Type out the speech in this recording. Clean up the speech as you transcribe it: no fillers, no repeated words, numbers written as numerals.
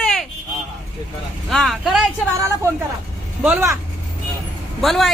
हा, करा, 112ला फोन करा, बोलवा बोलवा.